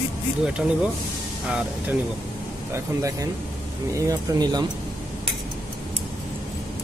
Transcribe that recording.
শুধু এটা নিব আর এটা নিব। তো এখন দেখেন আমি এই মাপটা নিলাম।